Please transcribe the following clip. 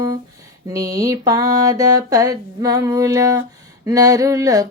నీ పాద పద్మముల నరుల.